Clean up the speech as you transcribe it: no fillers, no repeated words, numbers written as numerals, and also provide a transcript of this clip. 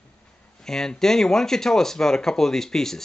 And Daniel, why don't you tell us about a couple of these pieces?